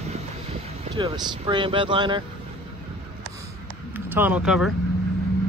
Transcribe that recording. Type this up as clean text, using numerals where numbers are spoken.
Do have a spray and bed liner, tonneau cover.